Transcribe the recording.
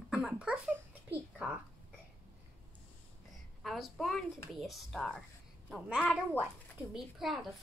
I'm a perfect peacock. I was born to be a star, no matter what, to be proud of.